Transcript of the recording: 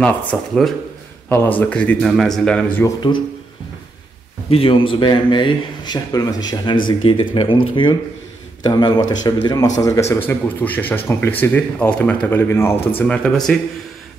Nağd satılır. Hal-hazırda kreditlə mənzillərimiz yoxdur. Videomuzu bəyənməyi, şərh bölməsində şərhlərinizi qeyd etməyi unutmayın. Bir daha məlumat təşkil bildirim. Masazır qəsəbəsində Qurtuluş Yaşayış Kompleksidir. 6 mərtəbəli bina 6-cı mərtəbəsi.